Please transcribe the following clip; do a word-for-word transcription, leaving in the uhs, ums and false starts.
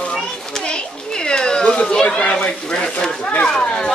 Thank you. Move the toys out of the way. We're gonna play with the paper, guys.